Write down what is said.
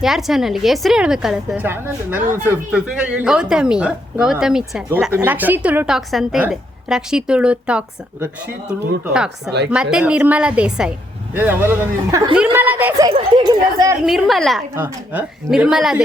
ಯಾರ ಚಾನಲ್ಗೆ ಹೆಸರು ಹೇಳ್ಬೇಕಲ್ಲ ಸರ್? ಚಾನಲ್ ನನಗೆ ಒಂದು ಸ್ಪೆಸಿಫಿಕ್ ಹೇಳಿ. ಗೌತಮಿ, ಗೌತಮಿ. ಗೌತಮಿ. ರಕ್ಷಿ ತುಳು ಟಾಕ್ಸ್ ಅಂತ ಇದೆ, ರಕ್ಷಿ ತುಳು ಟಾಕ್ಸ್. ರಕ್ಷಿ ತುಳು. ಟಾಕ್ಸ್ ಮತ್ತೆ ನಿರ್ಮಲಾ ದೇಸಾಯಿ. ಏ, ಅವೆಲ್ಲ ನನಗೆ ನಿರ್ಮಲಾ ದೇಸಾಯಿ ಗೊತ್ತಿಲ್ಲ ಸರ್? ನಿರ್ಮಲಾ, ನಿರ್ಮಲಾ.